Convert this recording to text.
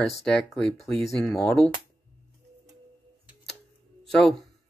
Aesthetically pleasing model. So,